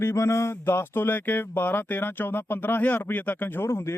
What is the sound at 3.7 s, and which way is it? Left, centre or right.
Speech, left.